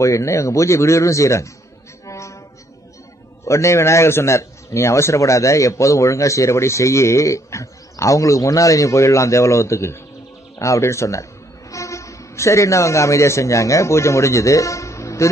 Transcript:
போயின்னு இவங்க பூஜை விறுவிறுன்னு செய்கிறாங்க. உடனே விநாயகர் சொன்னார், நீ அவசரப்படாத, எப்போதும் ஒழுங்காக செய்கிறபடி செய்யி, அவங்களுக்கு முன்னால் நீ போயிடலாம் தேவலோகத்துக்கு அப்படின்னு சொன்னார். சரின்னு அவங்க அமைதியாக செஞ்சாங்க. பூஜை முடிஞ்சுது.